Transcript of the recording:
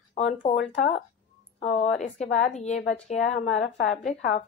On fold था। और इसके बाद ये बच गया हमारा फैब्रिक हाफ।